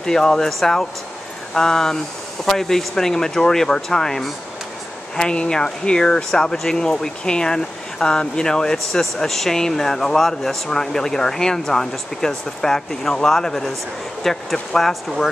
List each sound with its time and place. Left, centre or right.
0.0 s speech: centre